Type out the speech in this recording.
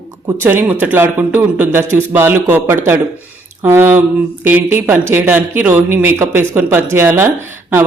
కూర్చొని ముచ్చట్లాడుకుంటూ ఉంటుంది. అది చూసి బాలు కోపడతాడు. ఏంటి పని చేయడానికి రోహిణి మేకప్ వేసుకొని పని చేయాలా? నా